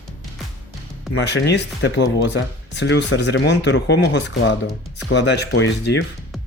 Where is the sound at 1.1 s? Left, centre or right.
Left.